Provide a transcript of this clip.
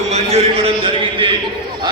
మంజూరు ఇవ్వడం జరిగింది.